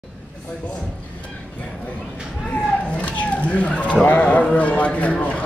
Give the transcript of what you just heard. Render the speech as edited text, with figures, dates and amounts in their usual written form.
I really like that little.